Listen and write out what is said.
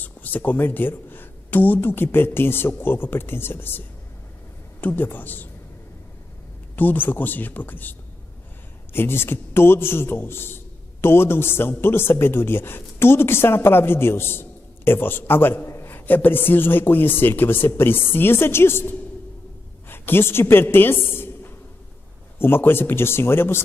Você como herdeiro, tudo que pertence ao corpo pertence a você. Tudo é vosso. Tudo foi concedido por Cristo. Ele diz que todos os dons, toda unção, toda sabedoria, tudo que está na palavra de Deus é vosso. Agora, é preciso reconhecer que você precisa disto, que isso te pertence. Uma coisa é pedir ao Senhor é buscar.